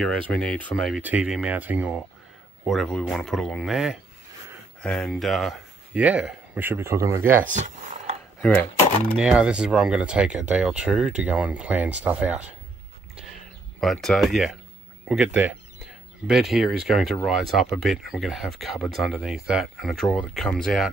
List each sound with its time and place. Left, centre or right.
0.3 s speech: centre
7.4 s speech: right
9.2 s speech: centre
13.7 s speech: centre